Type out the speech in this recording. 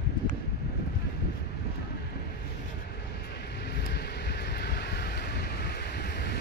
(no speech)